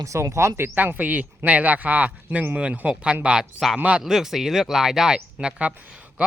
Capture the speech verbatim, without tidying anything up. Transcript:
ส่งพร้อมติดตั้งฟรีในราคา หมื่นหกพัน บาท สามารถเลือกสีเลือกลายได้นะครับ